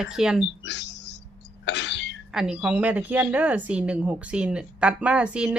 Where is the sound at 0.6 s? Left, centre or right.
Left.